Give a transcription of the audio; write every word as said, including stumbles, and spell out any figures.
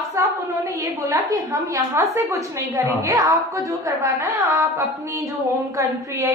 साफ उन्होंने ये बोला कि हम यहाँ से कुछ नहीं करेंगे, हाँ। आपको जो करवाना है आप अपनी जो होम कंट्री है।